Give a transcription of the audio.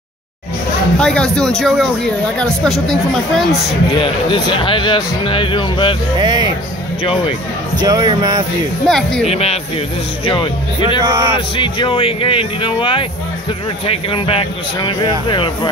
How you guys doing? Joey O here. I got a special thing for my friends. Yeah, this hi Dustin, how you doing, bud? Hey. Joey. Joey or Matthew? Matthew. Yeah, Matthew, this is Joey. You're never going to see Joey again. Do you know why? Because we're taking him back to Sunnyvale Trailer Park.